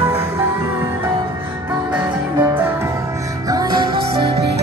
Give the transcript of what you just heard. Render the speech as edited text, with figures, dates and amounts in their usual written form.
원하지 못한 너의 모습이.